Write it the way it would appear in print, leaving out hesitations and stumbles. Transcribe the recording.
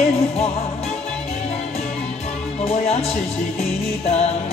花，我要痴痴地等。